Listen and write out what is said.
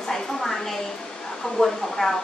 สัยเข้ามาในขบวนของเรา